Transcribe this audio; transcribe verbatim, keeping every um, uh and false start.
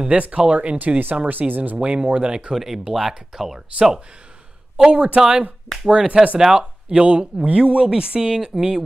This color into the summer seasons way more than I could a black color. So over time, we're gonna test it out. You'll, you will be seeing me